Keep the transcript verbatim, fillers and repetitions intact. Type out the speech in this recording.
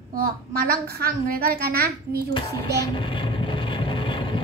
อ๋อมาล่างข้างเลยก็แล้วกันนะ มีชุดสีแดง